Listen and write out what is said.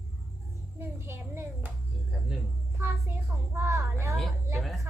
หนึ่งแถมหนึ่ง หนึ่งแถมหนึ่ง พ่อซื้อของพ่อแล้ว อันนี้ใช่ไหม